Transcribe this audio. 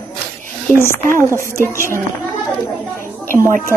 His style of teaching immortalized.